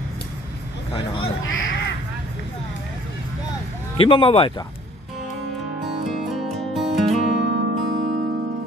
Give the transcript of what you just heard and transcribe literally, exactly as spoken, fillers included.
Keine Ahnung. Gehen wir mal weiter.